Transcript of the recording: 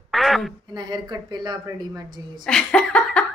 એના હેરકટ પહેલા આપણે ડીમાર્ટ જઈએ છીએ.